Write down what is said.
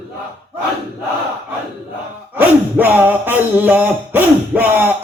আল্লাহ আল্লাহ আল্লাহ।